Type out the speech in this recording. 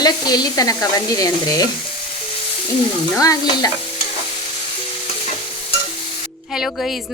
ಅವಲಕ್ಕಿ ಎಲ್ಲಿ ತನಕ ಬಂದಿದೆ ಅಂದರೆ ಇನ್ನೂ ಆಗಲಿಲ್ಲ. Hello guys.